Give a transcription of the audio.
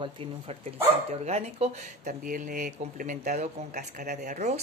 Tiene un fertilizante orgánico, también le he complementado con cáscara de arroz.